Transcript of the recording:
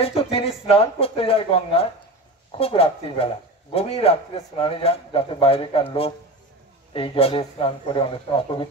কিন্তু তিনি স্নান করতে যায় গঙ্গায় খুব রাত্রিবেলা, গভীর রাত্রে স্নানে যান, যাতে বাইরেকার লোক এই জলে স্নান করে অনেক সময় অপবিত্র।